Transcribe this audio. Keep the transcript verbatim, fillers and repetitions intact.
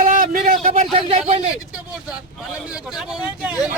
మీరు ఒక్క పరిచయం అయిపోయింది.